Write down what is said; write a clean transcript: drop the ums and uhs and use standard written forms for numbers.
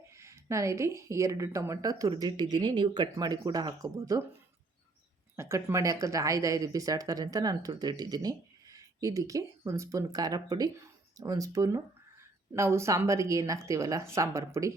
ನಾನಿಲ್ಲಿ 2 ಟೊಮೊಟೊ ತುರಿದಿಟ್ಟಿದ್ದೀನಿ. ನೀವು ಕಟ್ ಮಾಡಿ ಕೂಡ ಹಾಕ್ಕೋಬೋದು. ಕಟ್ ಮಾಡಿ ಹಾಕಿದ್ರೆ ಆಯ್ದು ಆಯ್ದು ಬಿಸಾಡ್ತಾರೆ ಅಂತ ನಾನು ತುರಿದಿಟ್ಟಿದ್ದೀನಿ. ಇದಕ್ಕೆ 1 ಸ್ಪೂನ್ ಖಾರ ಪುಡಿ, 1 ಸ್ಪೂನು ನಾವು ಸಾಂಬಾರಿಗೆ ಏನು ಹಾಕ್ತೀವಲ್ಲ ಸಾಂಬಾರು ಪುಡಿ.